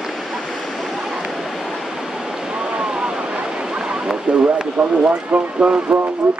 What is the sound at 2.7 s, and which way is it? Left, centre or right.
Waves, right.